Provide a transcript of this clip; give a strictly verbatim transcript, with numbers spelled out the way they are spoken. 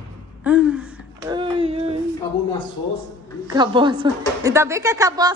Ai, ai. Acabou minhas forças. Acabou a sua... Ainda bem que acabou a